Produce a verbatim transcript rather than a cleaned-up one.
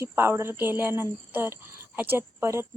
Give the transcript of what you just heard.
Powder केल्यानंतर ह्याच्यात परत.